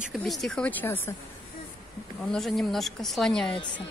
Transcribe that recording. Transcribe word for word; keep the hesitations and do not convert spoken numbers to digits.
Без тихого часа. Он уже немножко слоняется.